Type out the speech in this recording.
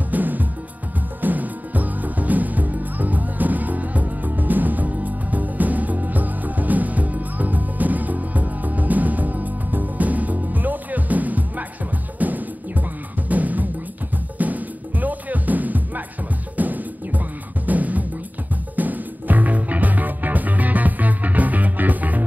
Nautius Maximus. You're bad. I like it. Nautius Maximus. You're bad. I like it.